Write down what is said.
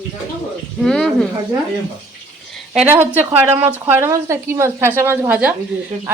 হুম হুম। এটা হচ্ছে খয়রা মাছ, খয়রা মাছটা কি মাছ, ফ্যাসা মাছ ভাজা।